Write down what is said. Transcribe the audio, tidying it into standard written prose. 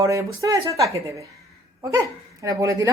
বুঝতে পেরেছো, তাকে দেবে। ওকে, এটা বলে দিলাম।